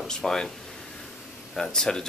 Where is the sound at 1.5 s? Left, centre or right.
Centre.